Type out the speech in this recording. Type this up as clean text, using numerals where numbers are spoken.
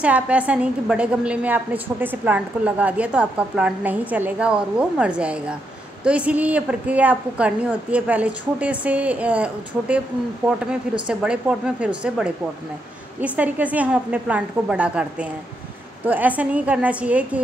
आप ऐसा नहीं कि बड़े गमले में आपने छोटे से प्लांट को लगा दिया तो आपका प्लांट नहीं चलेगा और वो मर जाएगा। तो इसीलिए ये प्रक्रिया आपको करनी होती है, पहले छोटे से छोटे पॉट में, फिर उससे बड़े पॉट में, फिर उससे बड़े पॉट में। इस तरीके से हम अपने प्लांट को बड़ा करते हैं। तो ऐसा नहीं करना चाहिए कि।